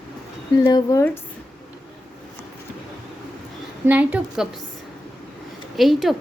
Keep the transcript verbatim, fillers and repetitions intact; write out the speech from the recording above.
Lovers, Knight of Cups, Eight of.